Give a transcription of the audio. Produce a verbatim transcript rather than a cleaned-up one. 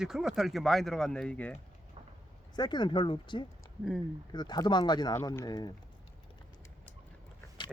큰 것들 이렇게 많이 들어갔네 이게. 새끼는 별로 없지? 음. 그래서 다 도망가진 않았네.